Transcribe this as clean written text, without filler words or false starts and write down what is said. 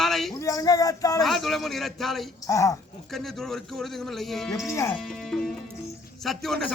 புவி அலங்க காத்தாலை. மாதுளமுன் இரத்தாலை. ஆஹா. முக்கண்ணி தொழுவருக்கு ஒரு திகமில்லையே. எப்படிங்க? சக்தி ஒன்று.